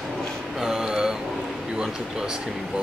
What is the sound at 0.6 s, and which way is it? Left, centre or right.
Speech, centre.